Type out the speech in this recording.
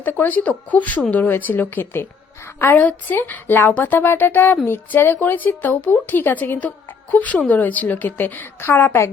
করেছি তো খুব সুন্দর হয়েছিল খেতে। আর হচ্ছে লাউ পাতা বাটাটা মিক্সচারে করেছি, তবুও ঠিক আছে, কিন্তু খুব সুন্দর হয়েছিল খেতে, খারাপ।